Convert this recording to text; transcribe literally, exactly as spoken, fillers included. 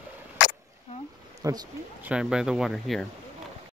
Huh? Let's try by the water here.